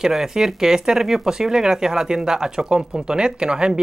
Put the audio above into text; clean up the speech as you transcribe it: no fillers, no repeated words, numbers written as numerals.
Quiero decir que este review es posible gracias a la tienda achocon.net que nos ha enviado